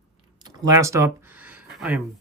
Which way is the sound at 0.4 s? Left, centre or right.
Centre.